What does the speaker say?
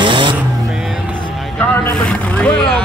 Fans, I got 3